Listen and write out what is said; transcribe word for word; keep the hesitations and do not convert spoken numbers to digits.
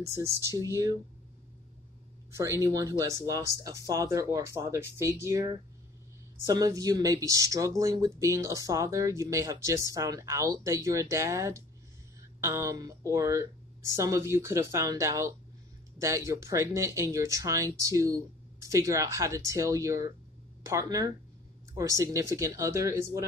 To you. For anyone who has lost a father or a father figure, some of you may be struggling with being a father. You may have just found out that you're a dad, um, or some of you could have found out that you're pregnant and you're trying to figure out how to tell your partner or significant other is what